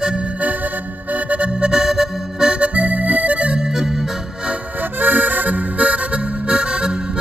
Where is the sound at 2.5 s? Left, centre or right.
Right.